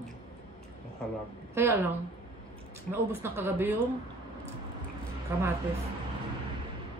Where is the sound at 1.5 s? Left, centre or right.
Centre.